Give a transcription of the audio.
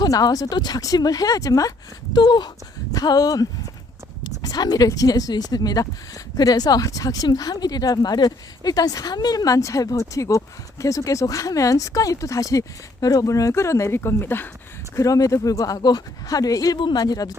나와서 또 작심을 해야지만 또 다음 3일을 지낼 수 있습니다. 그래서 작심 3일이라는 말은 일단 3일만 잘 버티고 계속 계속 하면 습관이 또 다시 여러분을 끌어내릴 겁니다. 그럼에도 불구하고 하루에 1분만이라도.